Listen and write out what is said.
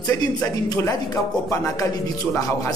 Tse ding tsa dintho la di ka kopana ka lebitso la hao ha.